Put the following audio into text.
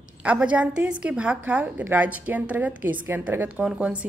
अब जानते हैं इसके भाग खा राज्य के अंतर्गत, केस के अंतर्गत कौन कौन सी।